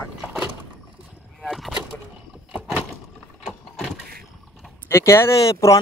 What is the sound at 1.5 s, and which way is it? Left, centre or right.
Boat, centre.